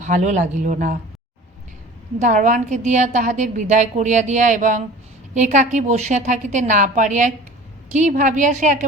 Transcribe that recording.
ভালো লাগিল না। দারোয়ানকে দিয়া তাহাদের বিদায় করিয়া দিয়া এবং একাকী বসিয়া থাকিতে না পারিয়া কি ভাবিয়া সে।